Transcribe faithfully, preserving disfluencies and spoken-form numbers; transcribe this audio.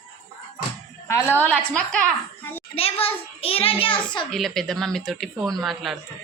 Hello లక్ష్మక్క. రేపు ఈ రోజే వస్తాం. ఇలా పెద్ద మమ్మీ తోటి ఫోన్ మాట్లాడుతుంది.